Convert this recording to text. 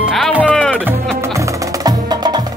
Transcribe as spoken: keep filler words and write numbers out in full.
Howard!